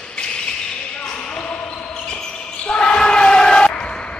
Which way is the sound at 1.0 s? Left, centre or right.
Centre.